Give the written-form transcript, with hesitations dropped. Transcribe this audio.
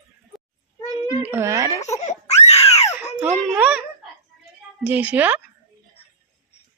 అరే అమ్మా జేషువా.